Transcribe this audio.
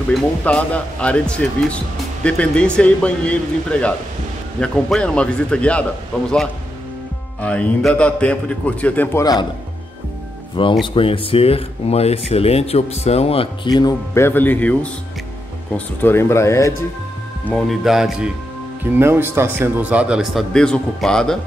Bem montada, área de serviço, dependência e banheiro de empregado. Me acompanha numa visita guiada? Vamos lá? Ainda dá tempo de curtir a temporada. Vamos conhecer uma excelente opção aqui no Beverly Hills, construtora Embraed, uma unidade que não está sendo usada, ela está desocupada.